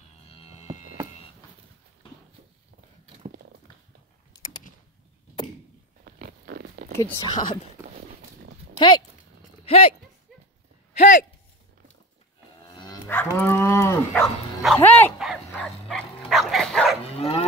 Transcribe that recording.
Good job. Hey! Hey! Hey! Hey!